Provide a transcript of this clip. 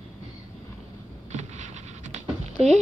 Jadi